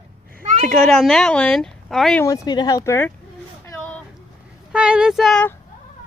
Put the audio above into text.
To go down that one. Aria wants me to help her. Hello. Hi, Lisa.